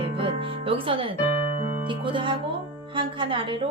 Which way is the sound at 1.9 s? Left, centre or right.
Centre.